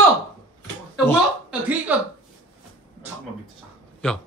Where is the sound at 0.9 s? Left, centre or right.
Centre.